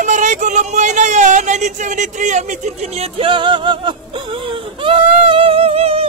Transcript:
Marai ko lo muai na ya, 1973 ya, mi tin tin ya.